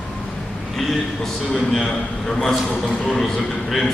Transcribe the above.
І посилення громадського контролю за підприємствами.